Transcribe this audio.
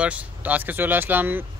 তো আজকে চলে আসলাম।